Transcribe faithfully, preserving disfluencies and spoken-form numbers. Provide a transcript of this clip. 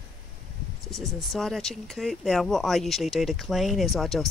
So this is inside our chicken coop. Now what I usually do to clean is I just